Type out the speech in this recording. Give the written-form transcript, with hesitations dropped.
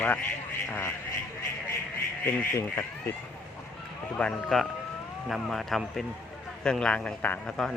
ว่า เป็นสิ่งศักดิ์สิทธิ์ ปัจจุบันก็ นำมาทำเป็นเครื่องรางต่างๆ แล้วก็